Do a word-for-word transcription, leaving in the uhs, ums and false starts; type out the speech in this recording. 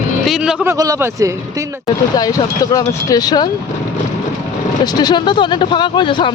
তিন রকমের গোলাপ আছে, তিন। তো চাই সপ্তগ্রাম স্টেশন। স্টেশনটা তো অনেকটা ফাঁকা করেছে। সামনে।